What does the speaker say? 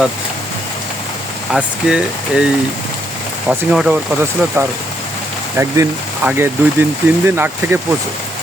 আজকে এই passing out হওয়ার কথা ছিল, তার একদিন আগে, 2 দিন 3 দিন আগ থেকে।